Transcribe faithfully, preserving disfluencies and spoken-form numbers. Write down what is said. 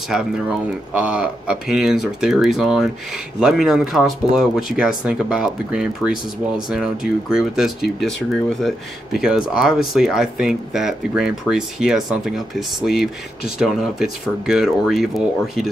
Having their own uh, opinions or theories on. Let me know in the comments below what you guys think about the Grand Priest as well as Zeno. Do you agree with this? Do you disagree with it? Because obviously I think that the Grand Priest, he has something up his sleeve. Just don't know if it's for good or evil, or he